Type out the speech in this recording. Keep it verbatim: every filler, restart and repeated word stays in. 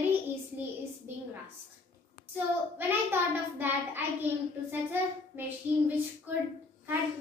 Easily is being rust. So when I thought of that, I came to such a machine which could cut.